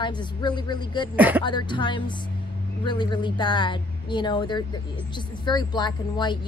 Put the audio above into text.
Is really, really good, and at other times really, really bad. You know, it's very black and white.